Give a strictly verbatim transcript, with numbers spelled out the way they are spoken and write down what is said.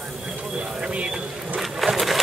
I mean.